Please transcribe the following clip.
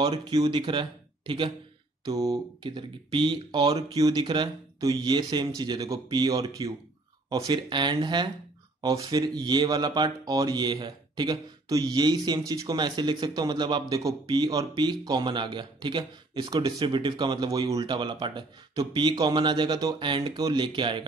और Q दिख रहा है, ठीक है, तो किधर की P और Q दिख रहा है, तो ये सेम चीज है, देखो P और Q, और फिर एंड है, और फिर ये वाला पार्ट और ये है, ठीक है। तो यही सेम चीज को मैं ऐसे लिख सकता हूँ, मतलब आप देखो P और P common आ गया, ठीक है, इसको डिस्ट्रीब्यूटिव का मतलब वही उल्टा वाला पार्ट है, तो P common आ जाएगा तो एंड को लेके आएगा।